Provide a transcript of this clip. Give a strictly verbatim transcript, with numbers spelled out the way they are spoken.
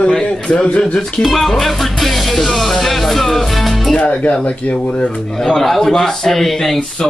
Tell, just, just keep it Throughout everything and uh, that's uh. Got, got like, yeah, whatever. You know? Hold on, throughout I would just say- everything so.